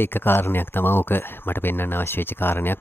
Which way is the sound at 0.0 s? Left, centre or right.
Left.